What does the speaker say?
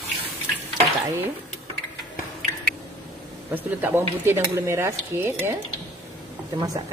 Letak air. Lepas tu letak bawang putih dan gula merah sikit ya. Kita masakkan.